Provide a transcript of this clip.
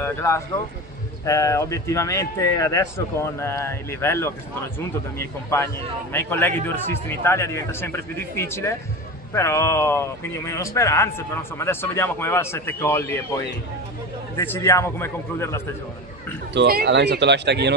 Glasgow. Obiettivamente adesso con il livello che è stato raggiunto dai miei compagni, dai miei colleghi dorsisti in Italia diventa sempre più difficile, però quindi ho meno speranze, però insomma adesso vediamo come va il Sette Colli e poi decidiamo come concludere la stagione. Ha lanciato l'hashtag io.